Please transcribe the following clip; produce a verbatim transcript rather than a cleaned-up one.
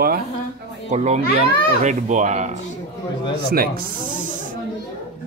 Colombian red boa snakes.